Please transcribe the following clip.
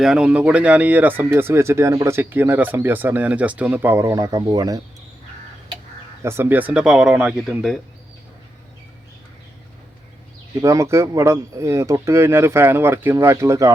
ഞാൻ ഒന്നുകൂടി ഈ ഒരു SMPS വെച്ചിട്ട് ഞാനിവിടെ ചെക്ക് ചെയ്യുന്ന ഒരു SMPS ആണ്. ഞാൻ ജസ്റ്റ് ഒന്ന് പവർ ഓൺ ആക്കാൻ പോവാണ്. SMPSന്റെ പവർ ഓൺ ആക്കിയിട്ടുണ്ട്. ഇപ്പോൾ നമുക്ക് ഇവിടെ തൊട്ട് കഴിഞ്ഞാൽ ഫാൻ വർക്ക് ചെയ്യുന്നതായിട്ടുള്ള.